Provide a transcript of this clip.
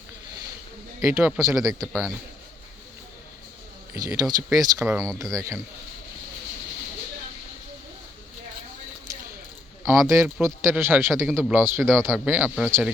এইটাও আপনারা চাইলে দেখতে পারেন। এই যে এটা হচ্ছে পেস্ট কালারের মধ্যে দেখেন। আমাদের প্রত্যেকটা শাড়ির সাথে কিন্তু ব্লাউজ পিস দেওয়া থাকবে, আপনারা চাইলে।